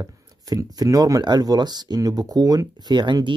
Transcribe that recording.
في ال normal alveolus انه بكون في عندي.